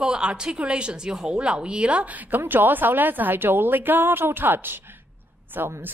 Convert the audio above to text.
個 articulations 要好留意啦。咁左手咧就係做 legato touch，就唔。